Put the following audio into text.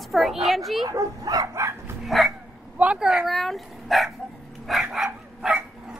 For Angie. Walk her around.